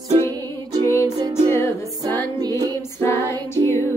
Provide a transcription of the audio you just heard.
Sweet dreams until the sunbeams find you.